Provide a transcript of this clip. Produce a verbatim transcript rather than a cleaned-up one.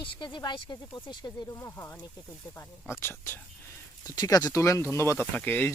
বিশ কেজি, বাইশ কেজি, পঁচিশ কেজি এরকমও হয়, অনেকে তুলতে পারে। আচ্ছা আচ্ছা, তো ঠিক আছে, তুলেন, ধন্যবাদ আপনাকে। এই।